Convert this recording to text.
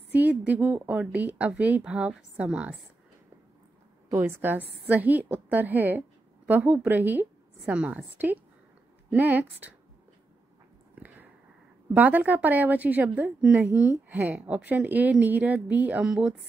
सी द्विगु और डी अव्ययीभाव समास। तो इसका सही उत्तर है बहुव्रीहि समास। ठीक, नेक्स्ट, बादल का पर्यायवाची शब्द नहीं है। Option A Neerad, B अम्बोद,